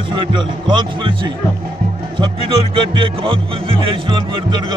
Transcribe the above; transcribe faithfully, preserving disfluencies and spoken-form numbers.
పెట్టాలి. కాన్స్పిరసీ చంపినోడి కంటే కాన్స్పిరసీ చేసిన వాడిని పెడతాడు.